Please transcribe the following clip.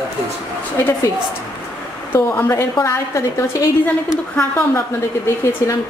এটা ফিক্সড। তো আমরা এরপর আরেকটা দেখতে পাচ্ছি, এই ডিজাইনে কিন্তু খাটও আমরা আপনাদেরকে দেখিয়েছিলাম।